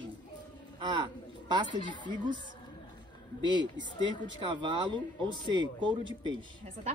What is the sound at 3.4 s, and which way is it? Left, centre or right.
Speech, centre.